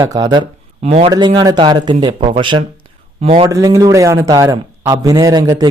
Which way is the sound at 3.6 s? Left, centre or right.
Centre.